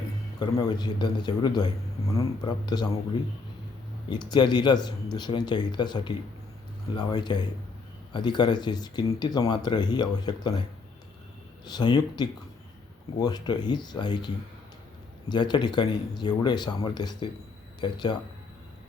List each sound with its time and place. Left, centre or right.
0.3 s a man's voice: centre
4.1 s a man's voice: centre
11.6 s a man's voice: centre
15.3 s a man's voice: centre